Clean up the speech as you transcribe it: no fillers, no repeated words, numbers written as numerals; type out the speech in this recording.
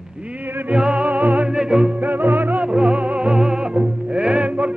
Il viale giusto non avrà.